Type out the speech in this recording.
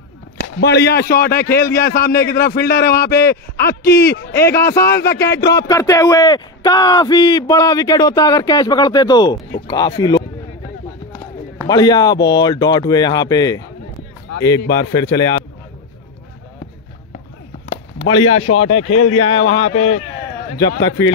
बढ़िया शॉट है, खेल दिया है सामने की तरफ, फील्डर है वहां पे अक्की, एक आसान सा कैच ड्रॉप करते हुए, काफी बड़ा विकेट होता अगर कैच पकड़ते तो काफी लो। बढ़िया बॉल डॉट हुए यहाँ पे, एक बार फिर चले आ। बढ़िया शॉट है, खेल दिया है वहां पे, जब तक फील्ड।